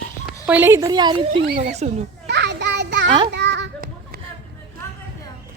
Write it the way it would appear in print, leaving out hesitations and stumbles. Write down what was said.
पहिले इधर ही आ रही थी बघा सोनू. हाँ?